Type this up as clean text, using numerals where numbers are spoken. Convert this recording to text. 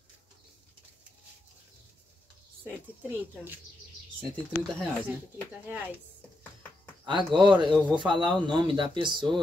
130. R$ 130, né? R$ 130. Agora eu vou falar o nome da pessoa.